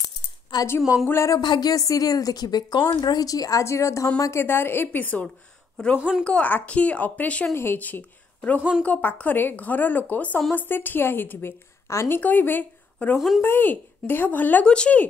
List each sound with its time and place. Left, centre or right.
0.7 s a woman's voice: left
1.4 s a woman's voice: left; by 5.3 s centre
5.9 s speech: centre
6.2 s a woman's voice: centre
11.9 s a woman's voice: left
12.2 s speech: left